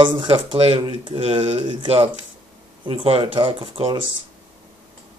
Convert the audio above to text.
Doesn't have player got required tag, of course.